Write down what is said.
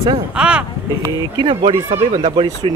ए, किन बढी सबैभन्दा बढी?